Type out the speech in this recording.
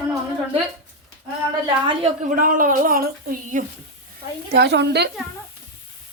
വന്നിട്ടുണ്ട്. നമ്മുടെ ലാലിയൊക്കെ വിടാനുള്ള വെള്ളമാണ്. അയ്യോ, അത്യാവശ്യമുണ്ട്.